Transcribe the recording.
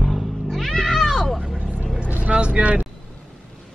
Ow! It smells good.